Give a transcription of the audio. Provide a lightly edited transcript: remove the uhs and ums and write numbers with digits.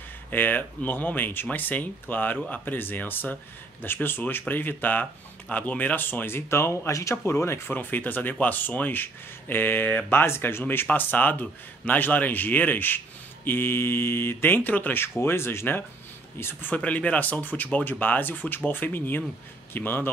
normalmente, mas sem, claro, a presença das pessoas para evitar aglomerações. Então, a gente apurou, né, que foram feitas adequações básicas no mês passado nas Laranjeiras e, dentre outras coisas, né, isso foi para a liberação do futebol de base e o futebol feminino, que mandam.